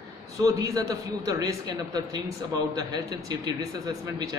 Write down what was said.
So these are the few of the risk and of the things about the health and safety risk assessment which I